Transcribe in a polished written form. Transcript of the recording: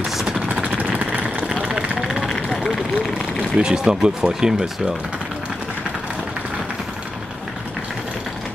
Which is not good for him as well.